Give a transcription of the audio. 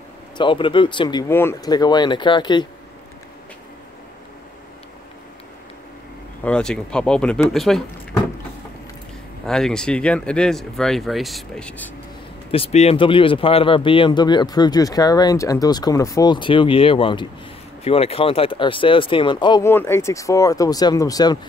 To open the boot, simply one click away in the car key. Or else you can pop open the boot this way. As you can see again, it is very, very spacious. This BMW is a part of our BMW approved used car range and does come with a full 2-year warranty. If you want to contact our sales team on 01 864 7777.